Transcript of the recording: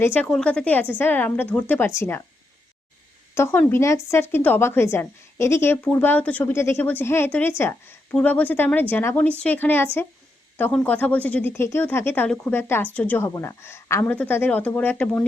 রেচা কলকাতাতেই আছে স্যার, আর আমরা ধরতে পারছি না। তখন বিনায়ক স্যার কিন্তু অবাক হয়ে যান। এদিকে পূর্বাও তো ছবিটা দেখে বলছে, হ্যাঁ এ তো রেচা। পূর্বা বলছে, তার মানে জানাবো নিশ্চয়ই এখানে আছে। তখন কথা বলছে, যদি থেকেও থাকে তাহলে খুব একটা আশ্চর্য হব না, আমরা তো তাদের অত বড় একটা বন্ডি।